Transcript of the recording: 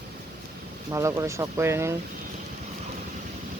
ভালো করে শখ করে নিন।